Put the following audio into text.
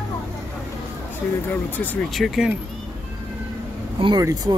See, they got rotisserie chicken. I'm already full.